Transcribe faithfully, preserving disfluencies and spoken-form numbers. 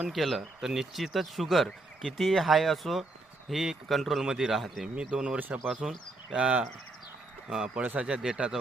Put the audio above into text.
केलं तर निश्चितच शुगर कितीही हाय असो, ही कंट्रोलमध्ये राहते. मी दोन वर्षापासून या अ, पळसाच्या देठाचा.